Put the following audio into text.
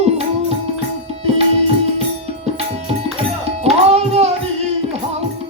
অনাদির।